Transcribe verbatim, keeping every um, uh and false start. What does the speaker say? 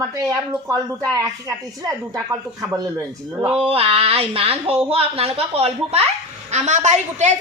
এয়া বোলো কল দুটা এআশী কাটিছিলে, দুটা কল তোক খাবলৈ লৈ আনিছিলো ল। অ' আ, ইমান সৰু সৰু আপোনালোকৰ কলবোৰ পায়, আমাৰ বাৰী গোটেই।